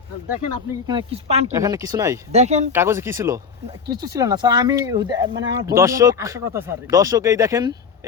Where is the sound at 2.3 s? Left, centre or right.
Right.